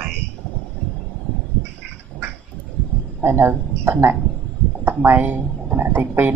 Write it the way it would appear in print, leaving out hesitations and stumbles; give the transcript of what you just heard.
ហើយនៅថ្នាក់ថ្មីថ្នាក់ទី2។